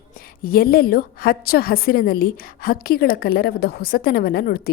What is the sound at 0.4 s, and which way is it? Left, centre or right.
A woman's voice, left.